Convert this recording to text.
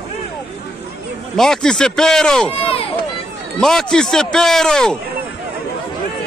Makni se, Pero! Makni se, Pero!